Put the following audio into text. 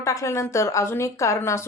टाकल्यानंतर अजून एक कारण असू.